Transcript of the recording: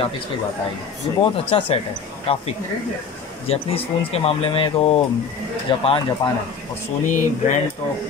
Graphics पे जाता है। ये बहुत अच्छा सेट है काफ़ी। जापानीज़ फ़ोन्स के मामले में तो जापान जापान है, और सोनी ब्रांड तो।